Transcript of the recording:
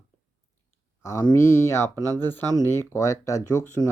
আমি আপনাদের সামনে কয়েকটা জোক শোনা।